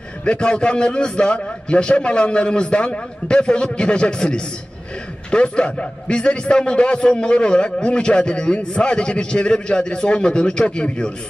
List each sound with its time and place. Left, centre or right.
0.2 s a man's voice: left